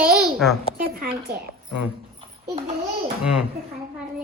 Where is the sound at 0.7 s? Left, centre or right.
Right.